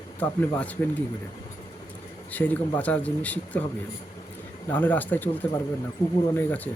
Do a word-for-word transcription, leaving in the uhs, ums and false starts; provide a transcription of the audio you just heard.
তো আপনি বাঁচবেন কী করে? সেই রকম বাঁচার জিনিস শিখতে হবে, নাহলে রাস্তায় চলতে পারবেন না। কুকুর অনেক আছে।